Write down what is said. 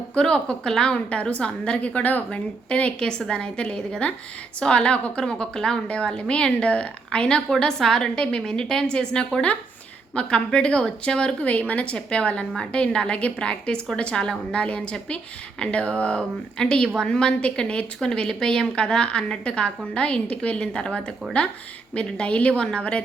ఒక్కరు ఒక్కొక్కలా ఉంటారు. సో అందరికీ కూడా వెంటనే ఎక్కేస్తుంది అని అయితే లేదు కదా. సో అలా ఒక్కొక్కరు ఒక్కొక్కలా ఉండేవాళ్ళమే. అండ్ అయినా కూడా సార్ అంటే మేము ఎన్ని టైమ్స్ వేసినా కూడా మాకు కంప్లీట్గా వచ్చే వరకు వేయమని చెప్పేవాళ్ళు అనమాట. అండ్ అలాగే ప్రాక్టీస్ కూడా చాలా ఉండాలి అని చెప్పి. అండ్ అంటే ఈ 1 మంత్ ఇక్కడ నేర్చుకొని వెళ్ళిపోయాం కదా అన్నట్టు కాకుండా ఇంటికి వెళ్ళిన తర్వాత కూడా మీరు డైలీ 1 అవర్.